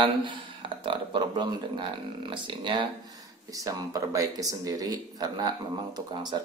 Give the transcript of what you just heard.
Atau ada problem dengan mesinnya bisa memperbaiki sendiri, karena memang tukang servis.